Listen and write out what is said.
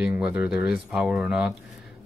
Whether there is power or not.